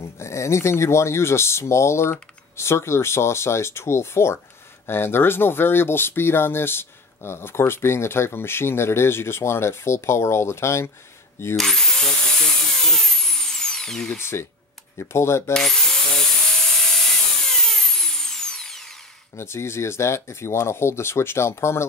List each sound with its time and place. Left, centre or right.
0.2 s speech: left
11.5 s tools: centre
14.1 s speech: left
15.5 s drill: centre
17.5 s a sound: centre
19.3 s speech: left